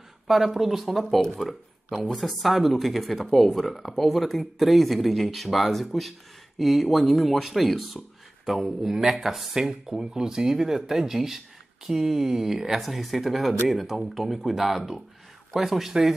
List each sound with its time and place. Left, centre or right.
0.3 s speech: centre